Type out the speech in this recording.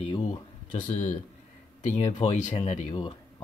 礼物，就是订阅破1000的礼物。